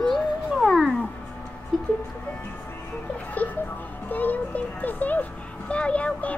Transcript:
Yeah.